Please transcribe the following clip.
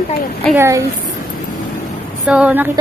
Tayo. Hi guys. So, nakita